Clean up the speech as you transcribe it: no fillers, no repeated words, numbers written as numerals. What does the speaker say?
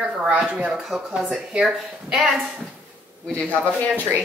Garage, we have a coat closet here, and we do have a pantry.